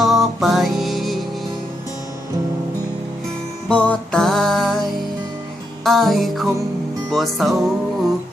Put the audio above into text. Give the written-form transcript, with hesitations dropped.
ไป บ่ตาย อ้ายคงบ่เศร้า